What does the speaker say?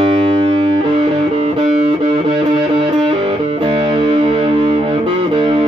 (no speech)